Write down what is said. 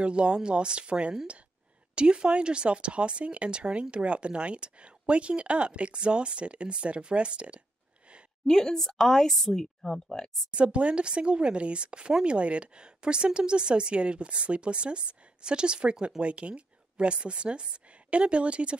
Your long-lost friend? Do you find yourself tossing and turning throughout the night, waking up exhausted instead of rested? Newton's iSleep Complex is a blend of single remedies formulated for symptoms associated with sleeplessness, such as frequent waking, restlessness, inability to